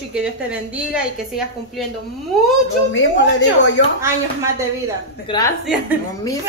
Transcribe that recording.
Y que Dios te bendiga y que sigas cumpliendo muchos, Lo mismo le digo yo. Años más de vida. Gracias. Lo mismo.